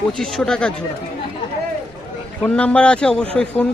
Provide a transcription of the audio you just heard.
2500 টাকা জোড়া। Phone number আছে, অবশ্যই ফোন।